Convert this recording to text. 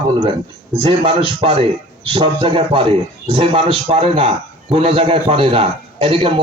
বলবেন, যে মানুষ পারে সব জায়গায় পারে, যে মানুষ পারে না কোন জায়গায় পারে না। এদিকে।